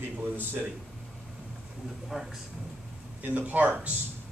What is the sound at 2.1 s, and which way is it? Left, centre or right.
Speech, centre.